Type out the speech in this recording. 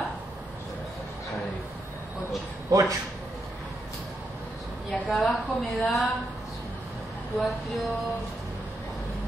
6. 8. 8. Y acá abajo me da 4.